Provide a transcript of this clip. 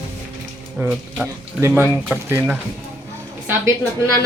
Limang kartina. Sabit na tanan.